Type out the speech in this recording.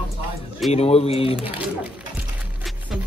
Eating what we eating?